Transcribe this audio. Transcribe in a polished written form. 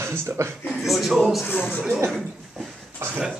This is all still on the.